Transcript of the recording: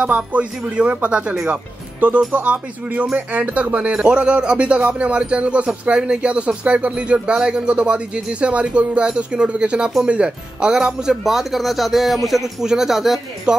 अब आपको इसी वीडियो में पता चलेगा। तो दोस्तों आप इस वीडियो में एंड तक बने रहे। और अगर अभी तक आपने हमारे चैनल को सब्सक्राइब नहीं किया तो सब्सक्राइब कर लीजिए और बेल आइकन को दबा दीजिए, जिससे हमारी कोई वीडियो आए तो उसकी नोटिफिकेशन आपको मिल जाए। अगर आप मुझसे बात करना चाहते हैं या मुझसे कुछ पूछना चाहते हैं तो आप